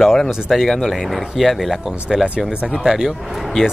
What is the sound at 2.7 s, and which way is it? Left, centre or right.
Speech, centre.